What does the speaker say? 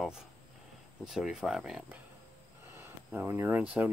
and 75 amp. Now when you're in